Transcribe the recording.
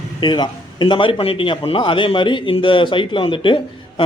இதுதான். இந்த மாதிரி பண்ணிட்டீங்க அப்படின்னா அதே மாதிரி இந்த சைட்டில் வந்துட்டு.